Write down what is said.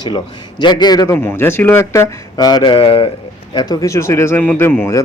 ছিল। যাকে এটা তো মজা ছিল একটা। আর এত কিছু সিরিজের মধ্যে মজা।